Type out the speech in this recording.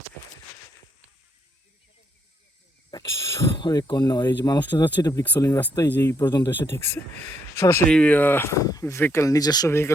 100 acre নেওয়া। এই যে মানুষটা যাচ্ছে, এটা ব্রিকসলিং রাস্তা, এই যে এই পর্যন্ত এসে ঠেকছে। সরাসরি ভেহিকেল, নিজস্ব ভেহিকেল।